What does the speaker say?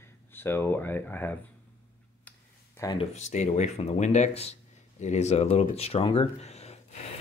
So I have kind of stayed away from the Windex. It is a little bit stronger.